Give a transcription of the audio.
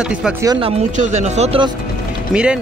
Satisfacción a muchos de nosotros. Miren.